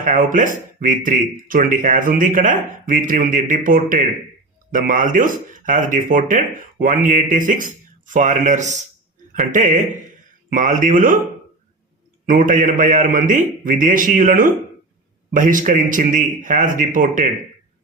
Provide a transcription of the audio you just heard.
Have plus V3. చూడండి, has ఉంది ఇక్కడ, V3 ఉంది. Deported. The Maldives has deported 186 foreigners. అంటే మాల్దీవులు 186 మంది విదేశీయులను బహిష్కరించింది. Has deported.